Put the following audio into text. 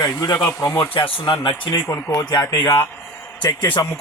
Video call promote చేస్తున్నా. నచ్చినవి కొనుక్కోవచ్చు, హ్యాపీగా చెక్ చేసి అమ్ముకో.